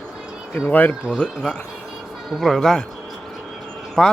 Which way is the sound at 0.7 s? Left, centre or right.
Left.